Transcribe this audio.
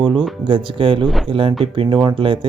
గజ్జికాయలు ఇలాంటి పిండి వంటలు అయితే.